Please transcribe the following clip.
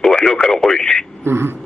Oo wax noo kala qoraysay.